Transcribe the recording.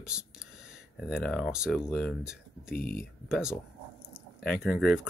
And then I also loomed the bezel. Anchor engraved.